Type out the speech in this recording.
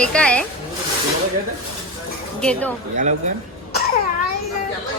हे काय घेतो. या लवकर.